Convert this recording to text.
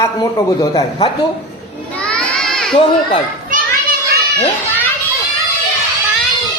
પાક મોટો બધો થાય, સાચું? તો શું કાંઈ? હે?